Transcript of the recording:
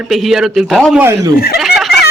পেহী আৰু দেউতা। মই আহিলো।